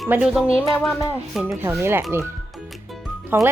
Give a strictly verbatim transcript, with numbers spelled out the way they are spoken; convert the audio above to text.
มาดูตรงนี้แม่ว่าแม่เห็นอยู่แถวนี้แหละนี่ ของเล่น